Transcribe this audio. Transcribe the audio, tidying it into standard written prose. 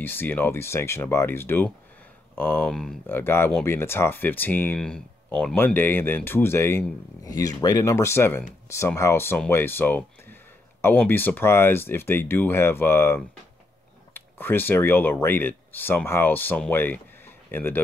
WBC and all these sanctioning bodies do. A guy won't be in the top 15 on Monday, and then Tuesday he's rated number 7 somehow, some way. So I won't be surprised if they do have Chris Arreola rated somehow, some way in the